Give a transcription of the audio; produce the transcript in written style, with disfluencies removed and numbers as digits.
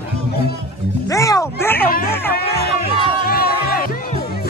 Damn, damn, damn, damn.